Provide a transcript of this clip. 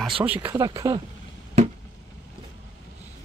솜씨 크다 커.